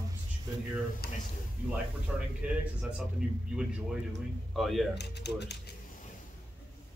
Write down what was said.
Since you've been here, I mean, you like returning kicks? Is that something you enjoy doing? Oh yeah, of course.